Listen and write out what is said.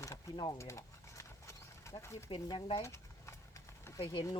กับพี่น้องนี่แหละ จักสิเป็นยังไง ไปเห็นหน